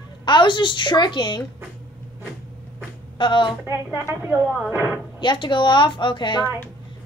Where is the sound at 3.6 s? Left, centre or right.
Right.